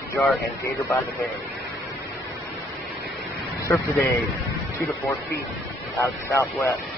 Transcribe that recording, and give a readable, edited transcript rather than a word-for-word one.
Jar and Gator by the Bay. Surf today, 2 to 4 feet out of the southwest.